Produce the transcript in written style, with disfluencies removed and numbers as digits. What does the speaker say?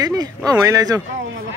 Ni, oh, mai lai chu.